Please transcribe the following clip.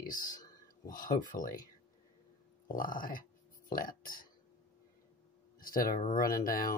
Will hopefully lie flat instead of running down.